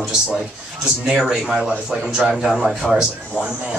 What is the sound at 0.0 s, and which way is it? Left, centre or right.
Speech, centre.